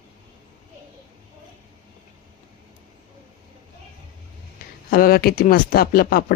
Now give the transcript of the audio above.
हा बघा किती मस्त आपला पापड.